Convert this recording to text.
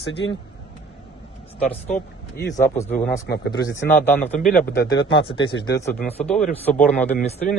Сидінь, старт-стоп і запуск двигуна з кнопки. Друзі, ціна даного автомобіля буде 19 990 доларів, Соборна 1, місто.